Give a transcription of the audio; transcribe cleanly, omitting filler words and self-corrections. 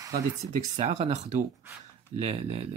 غادي ديك الساعة غناخدو.